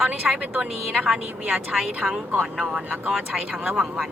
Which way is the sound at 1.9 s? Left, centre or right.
Right.